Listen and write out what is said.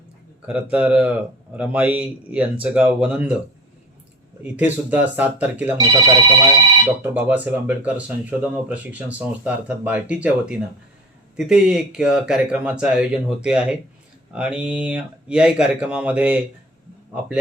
खरं तर रमाई यांचं गाव वनंद, इथे सुद्धा 7 तारखेला मोठा कार्यक्रम आहे. डॉक्टर बाबासाहेब आंबेडकर संशोधन व प्रशिक्षण संस्था अर्थात बार्टीच्या वतीनं तिथे एक कार्यक्रमाचं आयोजन होते आहे आणि याही कार्यक्रमामध्ये आपल्या.